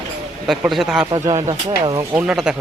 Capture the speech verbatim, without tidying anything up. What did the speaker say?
ব্যাকপার্টের সাথে হাতা জয়েন্ট আছে এবং ওড়নাটা দেখো।